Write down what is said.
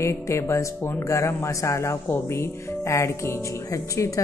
1 tablespoon गरम मसाला को भी ऐड कीजिए। अच्छी तरह।